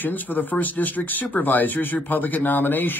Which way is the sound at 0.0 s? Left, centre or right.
Left.